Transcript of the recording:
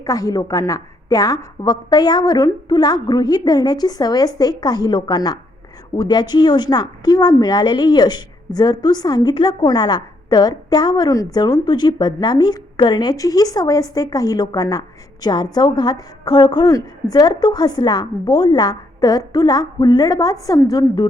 काही लोकांना. त्या वक्तव्यावरून तुला गृहीत धरण्याची सवय असते काही लोकांना. उद्याची योजना किंवा मिळालेले यश जर तू सांगितलं कोणाला तर त्यावरून जळून तुझी बदनामी करण्याचीही सवय असते काही लोकांना. चार चौघात खळखळून जर तू हसला, बोलला तर तुला हुल्लडबाज समजून दूर.